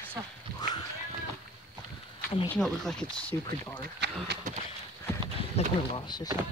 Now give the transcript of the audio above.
I'm making it look like it's super dark. Like we're lost or something.